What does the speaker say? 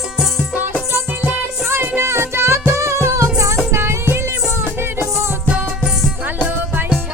কষ্ট দিলে সয় না যত, কান্দাইলি মনের মতো, ভালোবাসা।